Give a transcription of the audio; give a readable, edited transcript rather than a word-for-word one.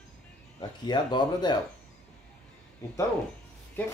Aqui é a dobra dela. Então, o que